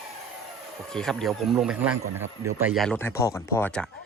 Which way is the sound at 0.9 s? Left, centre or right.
Centre.